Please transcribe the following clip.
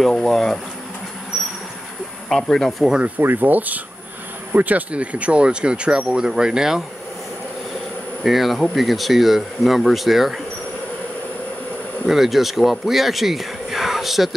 Will operate on 440 volts. We're testing the controller that's going to travel with it right now. And I hope you can see the numbers there. I'm going to just go up. We actually set